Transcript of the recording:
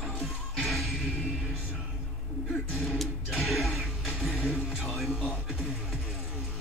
Time up.